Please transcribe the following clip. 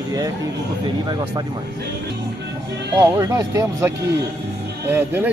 Vier, quem vir conferir vai gostar demais. Ó, hoje nós temos aqui.